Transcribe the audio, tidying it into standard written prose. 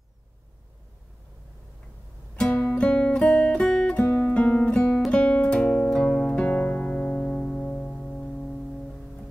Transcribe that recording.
(no speech)